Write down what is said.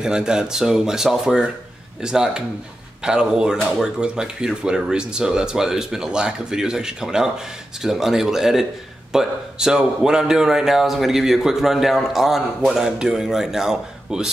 Like that. So my software is not compatible or not working with my computer for whatever reason, so that's why there's been a lack of videos actually coming out. It's because I'm unable to edit. But so what I'm doing right now is I'm going to give you a quick rundown on what I'm doing right now. What was